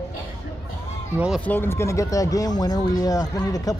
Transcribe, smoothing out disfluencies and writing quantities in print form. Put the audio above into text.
Well, if Logan's going to get that game winner, we gonna need a couple.